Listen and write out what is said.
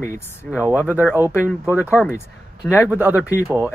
Meets. You know, whether they're open, go to car meets. Connect with other people.